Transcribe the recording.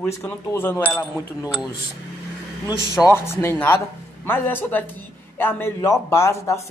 Por isso que eu não tô usando ela muito nos shorts nem nada. Mas essa daqui é a melhor base da.